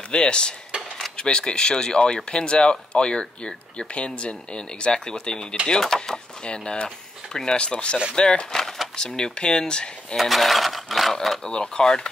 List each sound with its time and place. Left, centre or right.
0.1 s speech: left
10.1 s speech: centre
11.4 s speech: left